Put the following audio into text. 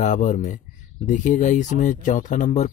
बराबर में। देखिएगा इसमें चौथा नंबर।